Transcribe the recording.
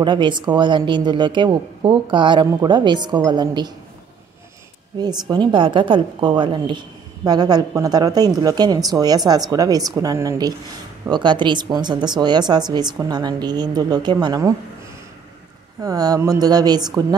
కూడా వేసుకోవాలండి. ఇందులోకే ఉప్పు కారం కూడా వేసుకోవాలండి. వేసుకొని బాగా కలుపుకోవాలండి. బాగా కలుపుకున్న తర్వాత ఇందులోకే నేను సోయా సాస్ కూడా వేసుకున్నానండి. ఒక 3 స్పూన్స్ అంత సోయా సాస్ వేసుకున్నానండి. ఇందులోకే మనము ముందుగా వేసుకున్న